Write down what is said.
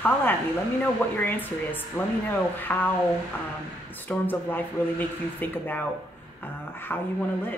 Holla at me. Let me know what your answer is. Let me know how storms of life really make you think about how you want to live.